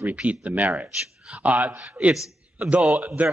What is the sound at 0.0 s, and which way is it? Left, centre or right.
Speech, right.